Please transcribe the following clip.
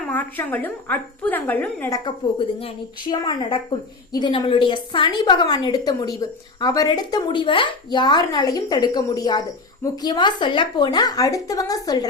மாற்றங்களும் அற்புதங்களும் நடக்க போகுதுங்க. நிச்சயமா நடக்கும். இது நம்மளுடைய சனி பகவான் எடுத்த முடிவு. அவர் எடுத்த முடிவை யாருனாலையும் தடுக்க முடியாது. முக்கியமா சொல்ல போனா அடுத்தவங்க சொல்ற